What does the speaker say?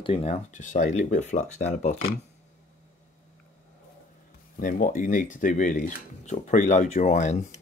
Do now, just say a little bit of flux down the bottom, and then what you need to do really is sort of preload your iron.